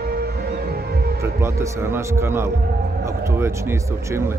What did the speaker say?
Pretplatite se na naš kanal ako to već niste učinili.